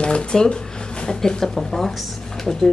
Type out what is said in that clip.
19. I picked up a box of